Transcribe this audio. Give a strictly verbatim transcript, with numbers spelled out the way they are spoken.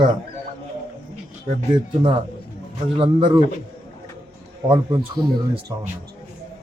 పెద్ద ఎత్తున ప్రజలందరూ పాలు పంచుకుని నిర్వహిస్తూ ఉన్నారు.